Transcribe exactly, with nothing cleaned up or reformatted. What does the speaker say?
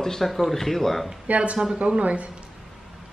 Wat is daar code geel aan? Ja, dat snap ik ook nooit.